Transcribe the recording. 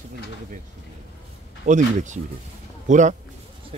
10은 여기 110이에요. 어느 게 110이에요? 보라?